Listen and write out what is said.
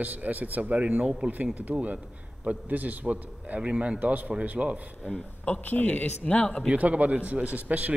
As it's a very noble thing to do that, but this is what every man does for his love. And I mean, it's now you talk about it, it's especially.